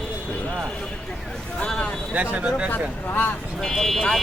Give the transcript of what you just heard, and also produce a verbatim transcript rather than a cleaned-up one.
দেখেন দেখেন।